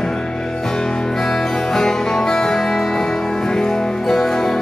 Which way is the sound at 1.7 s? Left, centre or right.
Centre.